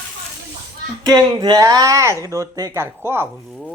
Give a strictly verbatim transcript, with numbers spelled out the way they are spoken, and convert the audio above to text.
เก่งแท้จะกระโดดเตะกัดข้อผมอยู่